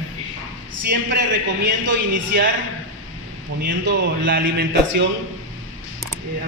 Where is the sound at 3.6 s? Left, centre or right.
Right.